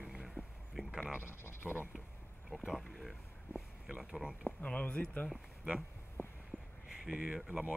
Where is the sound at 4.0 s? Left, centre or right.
Centre.